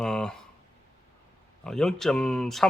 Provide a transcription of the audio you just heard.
0.3.